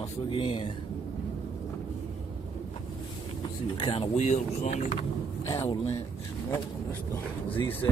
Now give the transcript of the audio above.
Once again, see what kind of wheels was on the Avalanche. Nope, that's the Z7.